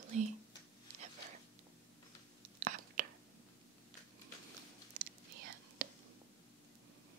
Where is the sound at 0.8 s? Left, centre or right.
Right.